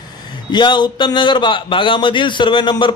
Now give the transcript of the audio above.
या उत्तमनगर भागामधील survey number.